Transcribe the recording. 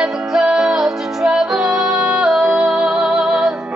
Ever caused you trouble?